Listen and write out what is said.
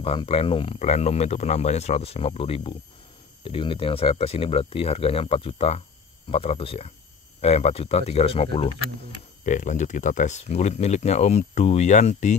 Bahan plenum. Plenum itu penambahannya 150.000. Jadi unit yang saya tes ini berarti harganya 4.400.000 ya. 4.350.000. Oke, lanjut kita tes. Unit miliknya Om Duyan di